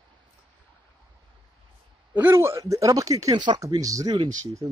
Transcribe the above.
غير هو راه كاين فرق بين الجري والمشي.